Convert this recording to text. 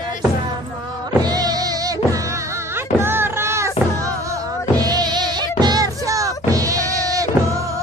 Morena, corazón de terciopelo.